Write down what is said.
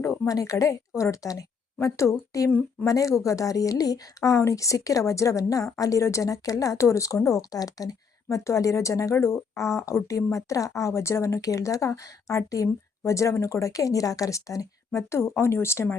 ಮನೆ ಕಡೆ ಹೊರಡ್ತಾನೆ. ಮತ್ತು ಟಿಮ್ ಮನೆಗೆ ಹೋಗೋ ದಾರಿಯಲ್ಲಿ ಅವನಿಗೆ ಸಿಕ್ಕಿರೋ ವಜ್ರವನ್ನು ಅಲ್ಲಿರೋ ಜನಕ್ಕೆಲ್ಲ ತೋರಿಸ್ಕೊಂಡು ಹೋಗ್ತಾ ಇರ್ತಾನೆ. ಮತ್ತು ಅಲ್ಲಿರೋ ಜನಗಳು ಆ ಟೀಮ್ ಹತ್ರ ಆ ವಜ್ರವನ್ನು ಕೇಳಿದಾಗ ಆ ಟೀಮ್ ವಜ್ರವನ್ನು ಕೊಡೋಕ್ಕೆ ನಿರಾಕರಿಸ್ತಾನೆ. ಮತ್ತು ಅವನು ಯೋಚನೆ.